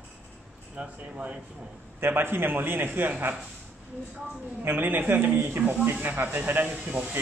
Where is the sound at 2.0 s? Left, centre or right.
Right.